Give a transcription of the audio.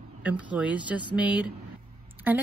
employees just made. And